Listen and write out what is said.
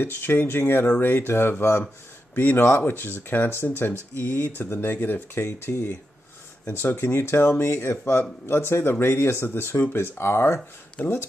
It's changing at a rate of B naught, which is a constant, times e to the negative kt. And so can you tell me if, let's say the radius of this hoop is r, and let's